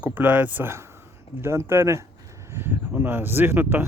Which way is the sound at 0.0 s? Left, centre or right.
Right.